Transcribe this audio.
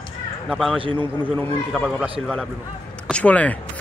N ap aranje nou pou nou jwenn yon moun ki kapab ranplase l valableman. Coach Paulin.